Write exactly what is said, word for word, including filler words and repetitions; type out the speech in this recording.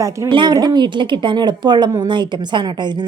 എല്ലാവരുടെയും വീട്ടിൽ കിട്ടാൻ എളുപ്പമുള്ള മൂന്ന് ഐറ്റംസാണ് കേട്ടോ ഇതിന്.